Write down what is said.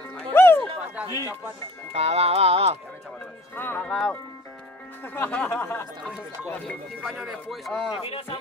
Va, va, va, va. 5 años después.